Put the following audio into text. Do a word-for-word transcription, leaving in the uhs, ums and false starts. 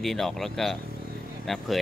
ดินออกแล้วก็ นะเผย